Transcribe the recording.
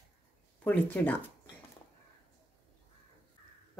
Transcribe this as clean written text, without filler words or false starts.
പൊളിച്ചിടാം.